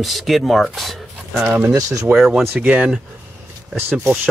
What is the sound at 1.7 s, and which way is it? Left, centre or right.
Speech, right.